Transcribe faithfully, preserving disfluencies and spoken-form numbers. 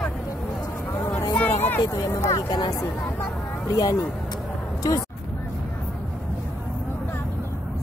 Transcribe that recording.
Orang yang murah hati itu yang membagikan nasi biryani. Cus.